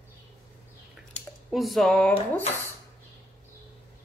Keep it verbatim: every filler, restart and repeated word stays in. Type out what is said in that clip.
Os ovos.